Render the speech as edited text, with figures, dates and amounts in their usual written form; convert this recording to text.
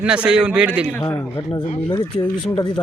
घटनास्थळी येऊन भेट दिली. हां, घटना लगेच 20 मिनिटात इथं.